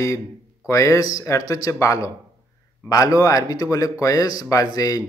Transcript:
কয়েস অর্থ হচ্ছে ভালো। ভালো আরবিতে বলে কয়েস বা জেইন।